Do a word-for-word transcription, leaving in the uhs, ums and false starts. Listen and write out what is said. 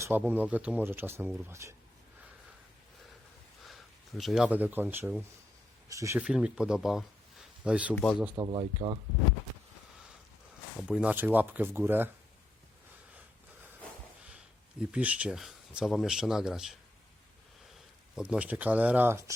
Słabą nogę to może czasem urwać. Także ja będę kończył. Jeśli się filmik podoba, daj suba, zostaw lajka. Albo inaczej łapkę w górę. I piszcie, co wam jeszcze nagrać. Odnośnie K L R-a.